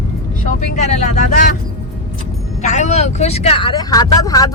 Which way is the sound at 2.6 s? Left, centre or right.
Left.